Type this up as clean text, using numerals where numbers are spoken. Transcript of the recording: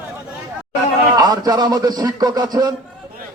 আর যারা আমাদের শিক্ষক আছেন।